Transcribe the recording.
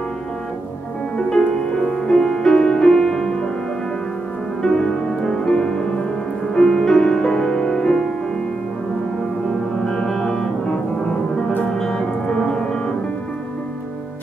(no speech)